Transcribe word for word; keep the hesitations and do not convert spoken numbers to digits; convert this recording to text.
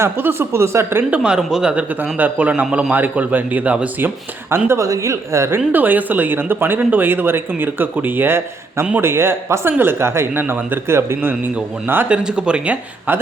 புதுசு புதுசாக ட்ரெண்டு மாறும்போது அதற்கு தகுந்தாற் போல் நம்மளும் மாறிக்கொள்ள வேண்டியது அவசியம். அந்த வகையில் அஹ், ரெண்டு வயசுல இருந்து பன்னிரெண்டு வயது வரைக்கும் இருக்கக்கூடிய நம்முடைய பசங்களுக்காக என்னென்ன வந்திருக்கு அப்படின்னு நீங்கள் ஒன்றா தெரிஞ்சுக்க போகிறீங்க. அது.